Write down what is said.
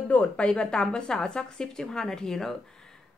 โดดไปตามภาษาสัก10-15 นาทีแล้ว